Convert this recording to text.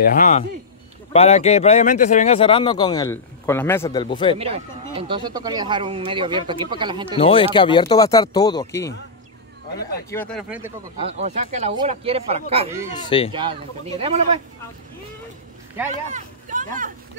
Ajá. Para que prácticamente se venga cerrando con las mesas del buffet. Mira, entonces tocaría dejar un medio abierto aquí para que la gente... No, es que abierto va a estar todo aquí. Aquí va a estar enfrente, Coco. Ah, o sea que la U la quiere para acá. Sí. Ya, lo entendí. Démoslo, pues. Ya.